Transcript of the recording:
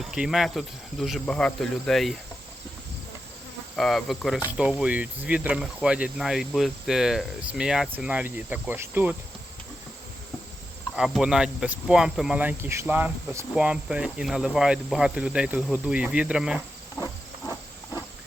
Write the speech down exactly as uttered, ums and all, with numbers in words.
Такий метод дуже багато людей а, використовують, з відрами ходять, навіть будете сміятися, навіть і також тут. Або навіть без помпи, маленький шланг, без помпи, і наливають, багато людей тут годує відрами.